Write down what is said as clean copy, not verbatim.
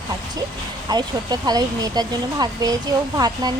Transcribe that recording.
খাচ্ছি। আর এই ছোট্ট থালায় মেয়েটার জন্য ভাত বেড়েছি, ও ভাত না।